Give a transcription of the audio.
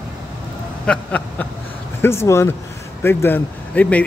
This one, they've made